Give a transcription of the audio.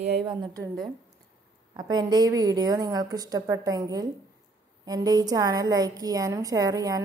വന്നിട്ടുണ്ട്. അപ്പോൾ എന്റെ ഈ വീഡിയോ നിങ്ങൾക്ക് ഇഷ്ടപ്പെട്ടെങ്കിൽ എന്റെ ഈ ചാനൽ ലൈക്ക് ചെയ്യാനും ഷെയർ ചെയ്യാനും.